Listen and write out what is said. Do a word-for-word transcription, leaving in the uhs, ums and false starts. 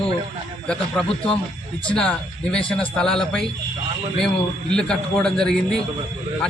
గత ప్రభుత్వం ఇచ్చిన నివేశన స్థలాలపై మేము ఇల్లు కట్టుకోవడం జరిగింది. ఆ.